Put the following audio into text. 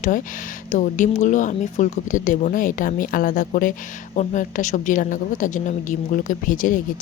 হয়। তো ডিমগুলো আমি ফুলকপিতে দেবো না, এটা আমি আলাদা করে অন্য একটা সবজি রান্না করবো, তার জন্য আমি ডিমগুলোকে ভেজে রেখেছি।